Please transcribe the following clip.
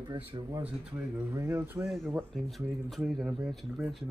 Branch, there was a twig, a ring, a twig, a rotting twig, and a twig, and a branch, and a branch, and